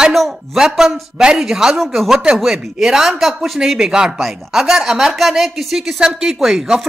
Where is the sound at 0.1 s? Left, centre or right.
Centre.